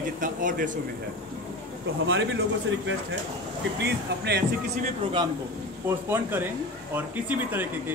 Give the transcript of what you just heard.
जितना और देशों में है। तो हमारे भी लोगों से रिक्वेस्ट है कि प्लीज़ अपने ऐसे किसी भी प्रोग्राम को पोस्टपोन करें और किसी भी तरह के।